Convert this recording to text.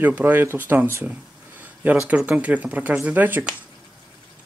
Про эту станцию. Я расскажу конкретно про каждый датчик.